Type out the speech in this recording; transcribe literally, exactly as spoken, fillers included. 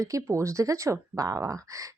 কি পোজ দেখেছো বাবা!